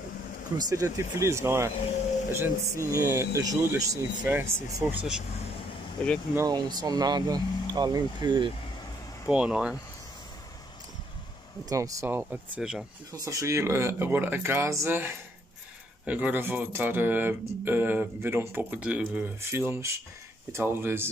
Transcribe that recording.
Que seja tipo feliz, não é? A gente sem ajudas, sem fé, sem forças, a gente não só nada além que pó, não é? Então, pessoal, até já. Eu só cheguei agora a casa. Agora vou estar a ver um pouco de filmes e talvez.